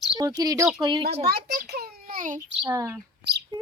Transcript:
केली डोकं विचार. बाबा ते नाही. हा.